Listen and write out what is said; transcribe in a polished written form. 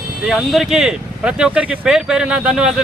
మీ అందరికీ ప్రతి ఒక్కరికి పేరు పేరున ధన్యవాదాలు.